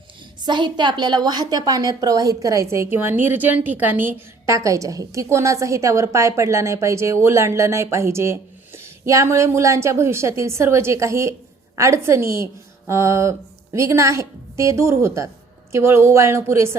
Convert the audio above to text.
साहित्य आपल्याला वाहत्या पाण्यात प्रवाहित करायचं आहे किंवा निर्जन ठिकाणी टाकायचे आहे की कोणाचाही त्यावर पाय पडला नाही पाहिजे, ओलांडलं नाही पाहिजे. यामुळे मुलांच्या भविष्यातील सर्व जे काही अडचणी, विघ्न आहे ते दूर होतात. केवळ ओवाळणं पुरेसं.